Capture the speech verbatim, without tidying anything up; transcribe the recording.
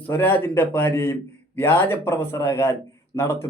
സ്വരാജിന്റെ ഭാര്യയും വ്യാജ പ്രൊഫസറാകാൻ നടത്തുന്ന.